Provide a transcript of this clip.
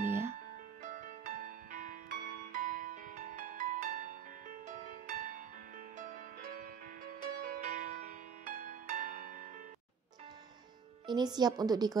Ya. Ini siap untuk digoreng.